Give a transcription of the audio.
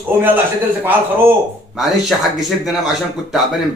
قوم يلا عشان تمسك معاه الخروف. معلش يا حاج سيبني أنام عشان كنت تعبان.